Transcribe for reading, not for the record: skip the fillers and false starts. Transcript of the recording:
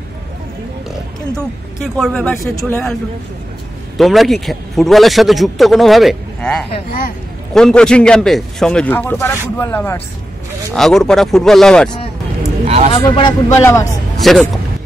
কিন্তু কি করবে, এবার সে চলে গেল। তোমরা কি ফুটবলের সাথে যুক্ত কোনোভাবে? হ্যাঁ। কোন কোচিং ক্যাম্পের সঙ্গে যুক্ত? Agarpara football lovers. Agarpara football lovers. Agarpara football lovers. সেটা।